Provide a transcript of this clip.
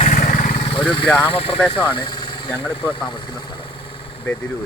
ഒരു ഗ്രാമപ്രദേശമാണ് ഞങ്ങളിപ്പോൾ താമസിക്കുന്ന സ്ഥലം, ബദിരൂർ.